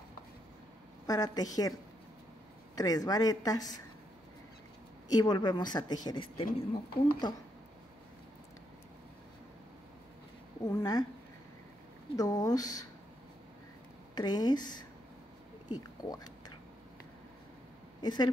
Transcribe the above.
Para tejer 3 varetas y volvemos a tejer este mismo punto. 1, 2, 3 y 4. Es el